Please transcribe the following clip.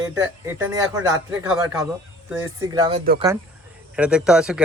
এটা নিয়ে এখন রাত্রে খাবার খাবো। তো এসছি গ্রামের দোকান, এটা দেখতে পাচ্ছ।